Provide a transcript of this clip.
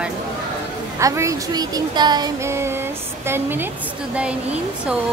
Average waiting time is 10 minutes to dine in. So,